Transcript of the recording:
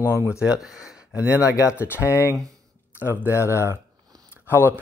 Along with it. And then I got the tang of that jalapeno.